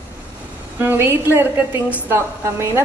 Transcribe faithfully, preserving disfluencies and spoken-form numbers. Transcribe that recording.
வீட்டில் இருக்க திங்ஸ் தான் மெயினாக.